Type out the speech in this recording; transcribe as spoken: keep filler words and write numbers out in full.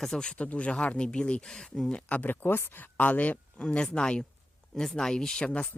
Казав, що то дуже гарний білий м, абрикос, але не знаю, не знаю, він ще в нас.